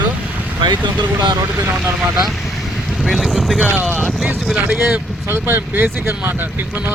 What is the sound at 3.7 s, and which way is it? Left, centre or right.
Speech, right.